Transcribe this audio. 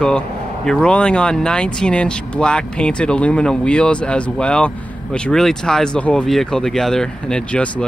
You're rolling on 19-inch black painted aluminum wheels as well, which really ties the whole vehicle together, and it just looks